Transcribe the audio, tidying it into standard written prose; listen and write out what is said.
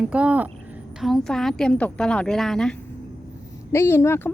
ก็ท้องฟ้าเตรียมตกตลอดเวลานะ ได้ยินว่าเขา